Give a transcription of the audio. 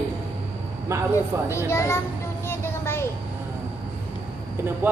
Ma'rufah, di dalam dunia dengan baik. Kena buat.